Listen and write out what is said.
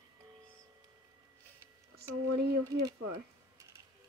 So what are you here for?